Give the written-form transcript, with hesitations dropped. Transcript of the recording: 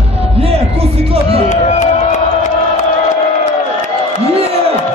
Yeah, Kussi klappa. Yeah!